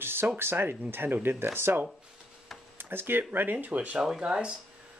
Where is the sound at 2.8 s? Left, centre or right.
Right.